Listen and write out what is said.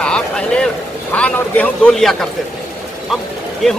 पहले धान और गेहूं दो लिया करते थे, अब गेहूं।